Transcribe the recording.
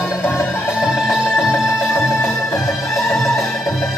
(no speech)